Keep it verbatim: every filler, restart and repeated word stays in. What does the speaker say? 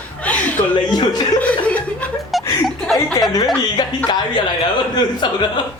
กลยุทธ์ ไอ้เกมนี้ไม่มีกติกาไม่มีอะไรแล้วดูส่งแล้ว